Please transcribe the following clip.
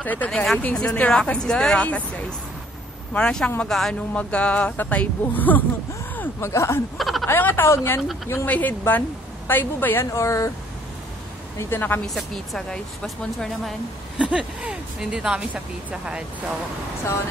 So ito guys, aking sister Rakas, guys. Mara siyang mag-tataybo. Mag-ano. Ano nga tawag niyan? Yung may headband? Taibo ba yan? Or nandito na kami sa pizza, guys. Pa-sponsor naman. Nandito kami sa Pizza Hut. So